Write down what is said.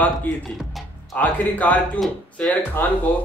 की थी। आखिरकार क्यों शेर खान को